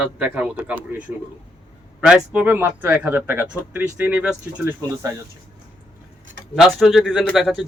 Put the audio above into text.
দেখার মতো কম্বিনেশনগুলো। প্রাইস পড়বে মাত্র 1000 টাকা। 36 থেকে নেবে 46 পর্যন্ত সাইজ আছে। লাস্ট যে ডিজাইনটা দেখাচ্ছি।